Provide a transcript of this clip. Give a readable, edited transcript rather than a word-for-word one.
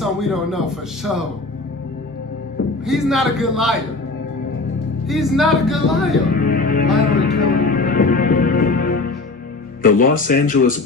Something we don't know for sure. He's not a good liar. He's not a good liar. Liar on the camera. The Los Angeles.